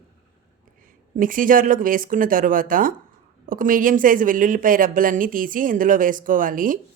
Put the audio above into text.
Mixie జార్లోకి వేసుకున్న తర్వాత ఒక మీడియం సైజు వెల్లుల్లిపాయ రెబ్బలన్నీ తీసి ఇందులో వేసుకోవాలి.